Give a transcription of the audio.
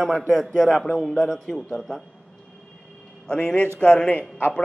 માટે અત્યારે આપણે ઊંડા નથી ઉતરતા અને એને જ કારણે આપણા.